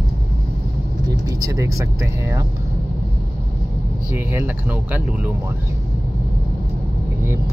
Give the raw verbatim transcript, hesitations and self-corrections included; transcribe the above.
ये पीछे देख सकते हैं आप, ये है लखनऊ का लुलु मॉल। ये।